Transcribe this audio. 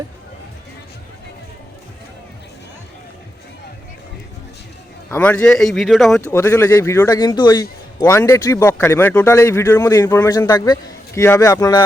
আমার যে এই ভিডিওটা হতে চলেছে, এই ভিডিওটা কিন্তু ওই one day trip Bakkhali, মানে টোটাল এই ভিডিওর মধ্যে ইনফরমেশান থাকবে কীভাবে আপনারা।